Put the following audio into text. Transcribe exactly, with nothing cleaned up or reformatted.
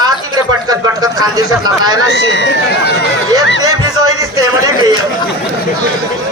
तिकडे पटकत पटकत खानदेशातला काय ना एक ते भिजवाई दिसते म्हणजे.